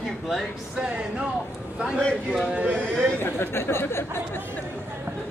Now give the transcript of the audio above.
You, Blake. Say no. Thank you, Blake.